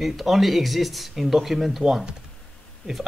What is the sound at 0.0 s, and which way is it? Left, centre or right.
Speech, centre.